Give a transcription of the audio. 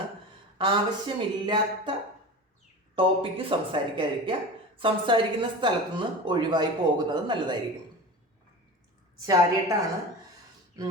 ആവശ്യമില്ലാത്ത ടോപ്പിക്ക് സംസാരിക്കാതിരിക്കുക. സംസാരിക്കുന്ന സ്ഥലത്തുനിന്ന് ഒഴിവായി പോകുന്നത് നല്ലതായിരിക്കും. ചാരിയട്ടാണ്.